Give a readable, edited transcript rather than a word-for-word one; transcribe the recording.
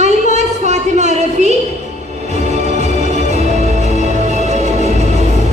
Almas Fatima Rafi.